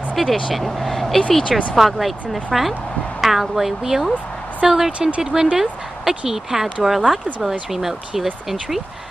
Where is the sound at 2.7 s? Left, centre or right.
Left.